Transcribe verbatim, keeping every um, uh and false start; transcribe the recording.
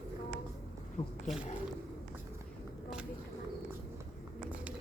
Ok.